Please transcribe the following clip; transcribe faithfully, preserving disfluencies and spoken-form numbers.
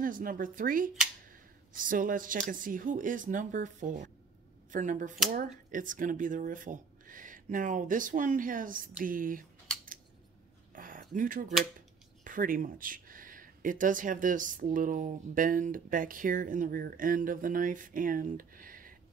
Is number three. So let's check and see who is number four. For number four, it's gonna be the Riffle. Now this one has the uh, neutral grip pretty much. It does have this little bend back here in the rear end of the knife, and